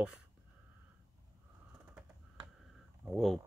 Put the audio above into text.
I will